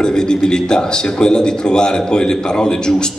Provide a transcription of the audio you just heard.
Prevedibilità, sia quella di trovare poi le parole giuste.